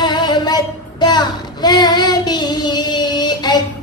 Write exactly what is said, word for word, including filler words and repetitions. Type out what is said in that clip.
متعنا به.